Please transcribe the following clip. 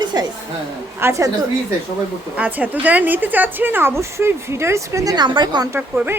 Size. হ্যাঁ। আচ্ছা, তো ফ্রি সাইজ, সবাই পড়তে পারবে। আচ্ছা, তো যারা নিতে চাচ্ছেন অবশ্যই ভিডিওর স্ক্রিনে নাম্বার কন্ট্যাক্ট করবেন।